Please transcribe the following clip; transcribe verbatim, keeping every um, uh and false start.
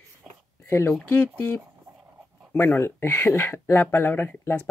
Hello Kitty, bueno, la, la palabra, las